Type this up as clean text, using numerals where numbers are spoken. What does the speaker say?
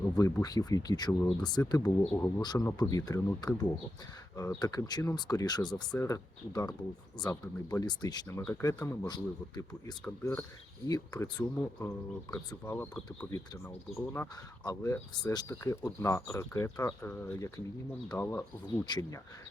Вибухів, які чули одесити, було оголошено повітряну тривогу. Таким чином, скоріше за все, удар був завданий балістичними ракетами, можливо, типу «Іскандер», і при цьому працювала протиповітряна оборона, але все ж таки одна ракета, як мінімум, дала влучення.